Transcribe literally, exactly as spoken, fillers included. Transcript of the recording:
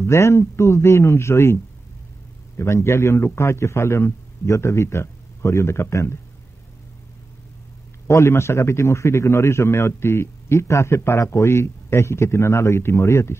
Δεν του δίνουν ζωή. Ευαγγέλιον Λουκά, κεφάλαιον Ι Β, χωρίον δεκαπέντε. Όλοι μας, αγαπητοί μου φίλοι, γνωρίζουμε ότι η κάθε παρακοή έχει και την ανάλογη τιμωρία της.